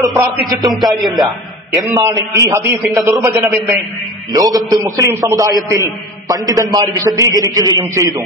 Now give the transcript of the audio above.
പ്രാർത്ഥിച്ചിട്ടും കാര്യമില്ല എന്നാണ് ഈ ഹദീസിന്റെ നിർവചനമെന്ന് ലോകത്ത് മുസ്ലിം സമുദായത്തിൽ പണ്ഡിതന്മാർ വിശദീകരിക്കുകയും ചെയ്തു.